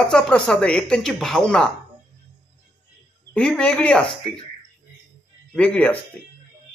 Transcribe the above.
प्रसाद आहे, एक त्यांची भावना ही वेगळी असते, वेगळी असते.